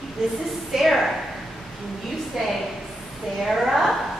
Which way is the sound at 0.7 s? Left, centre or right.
Centre.